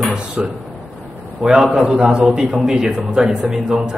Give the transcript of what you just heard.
么顺。我要告诉他说，地空地劫怎么在你生命中产。